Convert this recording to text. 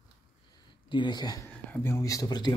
Direi che abbiamo visto praticamente.